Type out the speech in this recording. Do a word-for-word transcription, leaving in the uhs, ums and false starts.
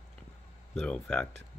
Little fact.